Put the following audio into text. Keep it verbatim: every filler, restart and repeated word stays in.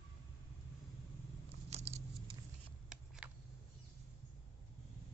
(no speech)